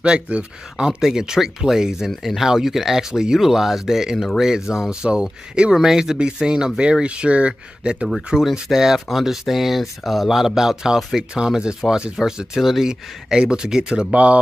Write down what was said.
Perspective, I'm thinking trick plays and how you can actually utilize that in the red zone. So it remains to be seen. I'm very sure that the recruiting staff understands a lot about Tawfiq Thomas as far as his versatility, able to get to the ball.